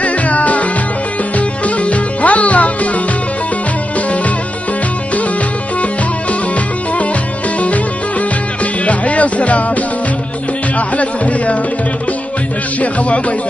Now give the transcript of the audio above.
هلا. تحية وسلام، أحلى تحية الشيخ أبو عبيدة.